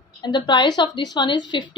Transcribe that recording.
And the price of this one is 50.